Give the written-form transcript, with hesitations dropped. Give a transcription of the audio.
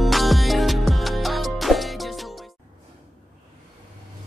Mind. Okay, just a waste.